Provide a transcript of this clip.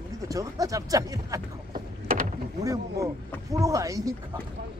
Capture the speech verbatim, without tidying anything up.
우리도 저거나 잡자 이래가지고. 우리 뭐 프로가 아니니까.